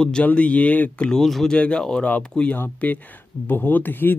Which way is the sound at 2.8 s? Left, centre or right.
Left.